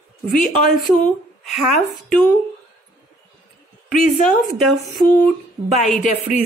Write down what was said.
We also have to preserve the food by